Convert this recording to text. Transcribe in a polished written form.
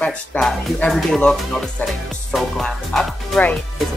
That your everyday look and all of a sudden you're so glammed up. Right. It's